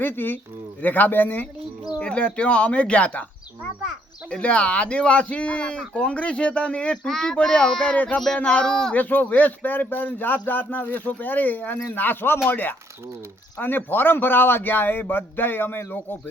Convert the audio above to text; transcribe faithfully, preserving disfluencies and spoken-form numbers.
હતી રેખાબેને, એટલે ત્યાં અમે ગયા હતા. એટલે આદિવાસી કોંગ્રેસ હતા ને એ તૂટી પડ્યા. હવે કે રેખાબેન હારું વેશો વેશ પહેરી પહેરીને જાત જાતના વેશો પહેરી અને નાસવા મોડ્યા અને ફોરમ ભરાવા ગયા. એ બધાય અમે લોકો.